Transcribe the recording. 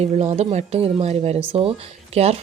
விழும், அது மட்டும் இது மாதிரி வரும். ஸோ.